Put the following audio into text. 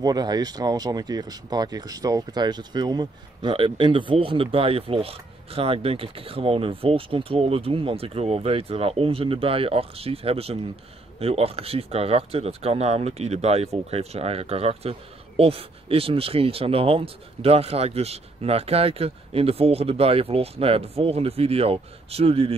Worden. Hij is trouwens al een paar keer gestoken tijdens het filmen. Nou, in de volgende bijenvlog ga ik denk ik gewoon een volkscontrole doen. Want ik wil wel weten waarom zijn de bijen agressief. Hebben ze een heel agressief karakter? Dat kan namelijk. Ieder bijenvolk heeft zijn eigen karakter. Of is er misschien iets aan de hand? Daar ga ik dus naar kijken in de volgende bijenvlog. Nou ja, de volgende video zullen jullie